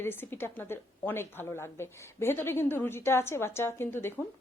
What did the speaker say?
রেসিপিটা আপনাদের অনেক ভালো লাগবে। ভেতরে কিন্তু রুটিটা আছে, বাচ্চা কিন্তু দেখুন।